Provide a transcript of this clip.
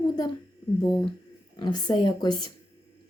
Буде, бо все якось.